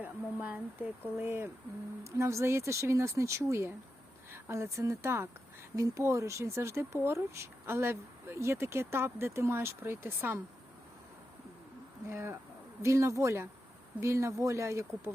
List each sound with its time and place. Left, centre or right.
0.0 s speech: right
1.2 s speech: right
2.0 s speech: right
12.0 s speech: right